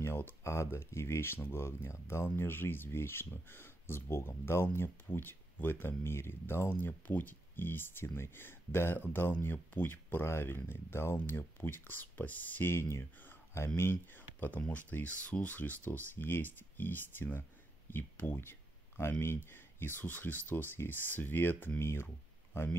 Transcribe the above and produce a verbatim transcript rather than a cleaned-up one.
Меня от ада и вечного огня, дал мне жизнь вечную с Богом, дал мне путь в этом мире, дал мне путь истины, дал, дал мне путь правильный, дал мне путь к спасению. Аминь. Потому что Иисус Христос есть истина и путь. Аминь. Иисус Христос есть свет миру. Аминь.